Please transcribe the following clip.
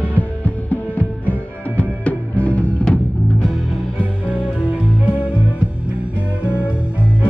(no speech)